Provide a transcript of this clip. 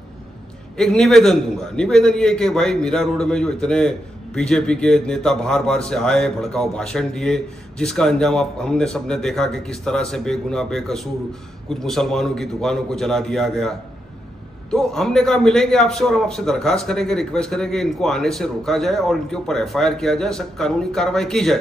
एक निवेदन दूंगा। निवेदन ये कि भाई मीरा रोड में जो इतने बीजेपी के नेता बाहर बाहर से आए, भड़काऊ भाषण दिए, जिसका अंजाम आप हमने सबने देखा कि किस तरह से बेगुनाह बेकसूर कुछ मुसलमानों की दुकानों को जला दिया गया। तो हमने कहा मिलेंगे आपसे और हम आपसे दरखास्त करेंगे, रिक्वेस्ट करेंगे इनको आने से रोका जाए और इनके ऊपर एफआईआर किया जाए, सख्त कानूनी कार्रवाई की जाए।